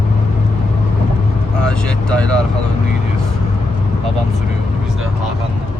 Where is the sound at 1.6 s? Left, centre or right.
Centre.